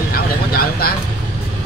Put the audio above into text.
Thảo đẹp quá trời luôn ta.